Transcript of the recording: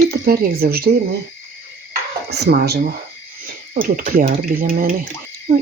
І тепер, як завжди, ми смажимо. Отут кляр біля мене. Ну.